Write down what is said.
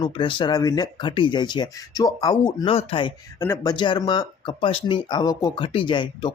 Pressure આવીને ઘટી જાય છે. જો આવું ન થાય અને બજારમાં કપાસની આવકો ઘટી જાય તો.